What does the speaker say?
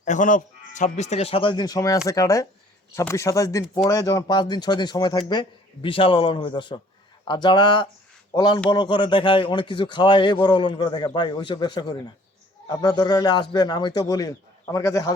এখনো 26 থেকে 27 দিন সময় আছে কাটে। 26-27 দিন পরে যখন 5 দিন 6 দিন সময় থাকবে, বিশাল ওলান হবে দর্শক। আর যারা ওলান বড় করে দেখায়, অনেক কিছু খাওয়ায়, এই বড় ওলান করে দেখায়, ভাই ওইসব ব্যবসা করি না। আপনার দরকার হলে আসবেন, আমি তো বলি আমার কাছে।